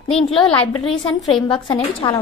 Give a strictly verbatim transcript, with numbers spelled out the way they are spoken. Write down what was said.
దీంట్లో libraries and frameworks అనేవి చాలా.